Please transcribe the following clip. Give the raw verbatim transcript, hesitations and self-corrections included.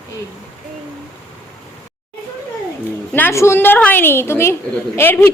না, সুন্দর হয়নি। তুমি এর।